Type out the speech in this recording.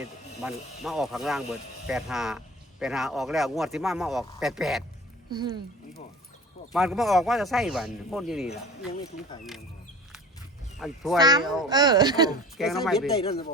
มันมาออกข้างล่างเบิด85 85ออกแล้วงวดที่มามาออก88 มันก็มาออกมาจะใส่บันพ้นอยู่นี่ล่ะ ยังไม่ถุงขายยัง อันถ้วย สาม เอา เออ แกงน้ำไม้ไป ได้นั่นบ่